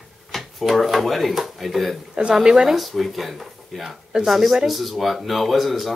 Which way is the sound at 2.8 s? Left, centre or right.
Centre.